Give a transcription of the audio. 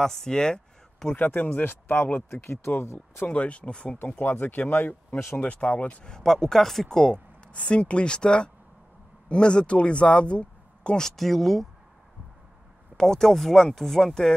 Classe E, porque já temos este tablet aqui todo, que são dois, no fundo, estão colados aqui a meio, mas são dois tablets. Pá, o carro ficou simplista, mas atualizado, com estilo. Pá, até o volante é